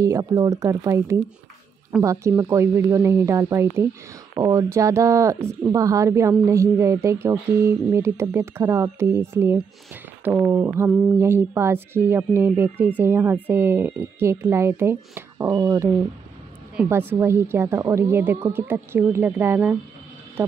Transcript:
Upload कर पाई थी, बाकी मैं कोई वीडियो नहीं डाल पाई थी। और ज़्यादा बाहर भी हम नहीं गए थे क्योंकि मेरी तबीयत ख़राब थी, इसलिए तो हम यहीं पास की अपने बेकरी से यहाँ से केक लाए थे और बस वही किया था। और ये देखो कितना क्यूट लग रहा है ना।